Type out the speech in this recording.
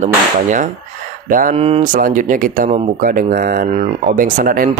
Membukanya. Dan selanjutnya kita membuka dengan obeng standar.